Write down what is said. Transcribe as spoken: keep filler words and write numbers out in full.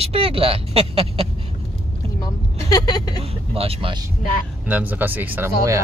Špegle. Nimam. Imaš, imaš. Ne. Ne vem, zakaj si jih sramuje.